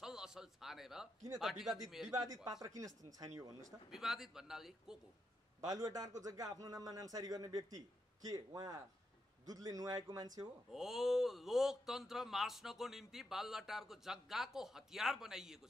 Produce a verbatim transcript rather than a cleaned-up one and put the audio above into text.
असल असल छानेर किन त विवादित विवादित पात्र किन छानियो भन्नुहोस् त? विवादित भन्नाले को को? बालुवाटारको जग्गा आफ्नो नाममा नामसारी गर्ने व्यक्ति के उहाँ दुधले नुहाएको मान्छे हो? हो, लोकतन्त्र मार्च्नको निम्ति बालुवाटारको जग्गाको हतियार बनाइएको।